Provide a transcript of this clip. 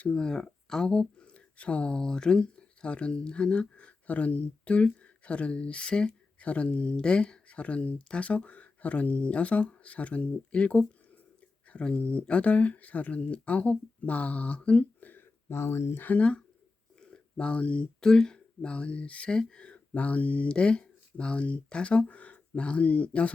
29, 30, 31, 32, 33, 34, 35, 36, 37, 38, 39, 40, 41, 42, 43, 44, 45, 46.